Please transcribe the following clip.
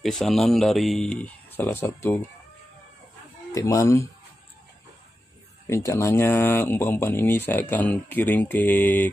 Pesanan dari salah satu teman. Rencananya umpan-umpan ini saya akan kirim ke